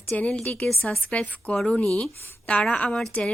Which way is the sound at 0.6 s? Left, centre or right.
Centre.